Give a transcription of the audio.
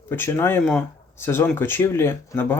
Починаємо сезон кочівлі набагато.